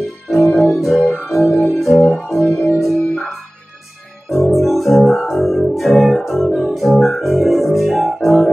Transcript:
(no speech)